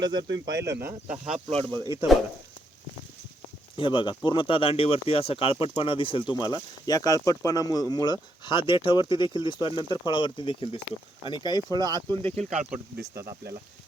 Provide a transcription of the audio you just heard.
जर तुम्ही पाहिलं ना तर हा प्लॉट बघा, इथं बघा, हे बघा, पूर्णतः दांडीवरती असं काळपटपणा दिसेल तुम्हाला. या काळपटपणामुळं हा देठावरती देखील दिसतो आणि नंतर फळावरती देखील दिसतो आणि काही फळं आतून देखील काळपट दिसतात आपल्याला.